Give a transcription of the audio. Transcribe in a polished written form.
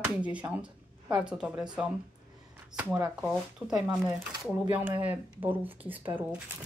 50. Bardzo dobre są z Murako. Tutaj mamy ulubione borówki z Peru.